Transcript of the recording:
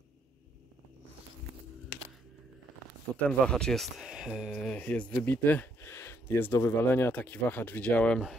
To ten wahacz jest wybity, jest do wywalenia. Taki wahacz widziałem.